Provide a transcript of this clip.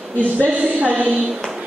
Is basically